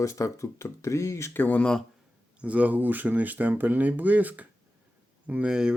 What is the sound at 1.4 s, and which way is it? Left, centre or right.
Speech, centre.